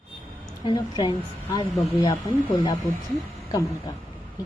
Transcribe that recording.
Hello friends, आज बघूया आपण कोल्हापूरची कमळकाठ. ही.